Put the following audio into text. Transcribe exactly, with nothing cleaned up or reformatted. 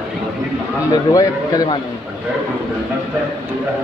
الرواية بتتكلم عن إيه؟